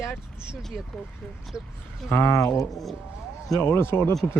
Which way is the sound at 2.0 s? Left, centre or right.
Left.